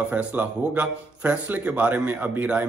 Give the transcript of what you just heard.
फैसला होगा। फैसले के बारे में अभी राय।